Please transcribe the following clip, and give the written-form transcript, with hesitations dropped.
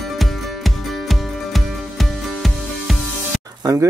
I'm going